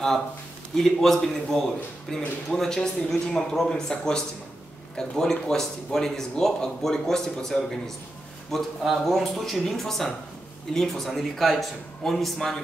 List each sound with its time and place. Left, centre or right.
0.7 s a man's voice: centre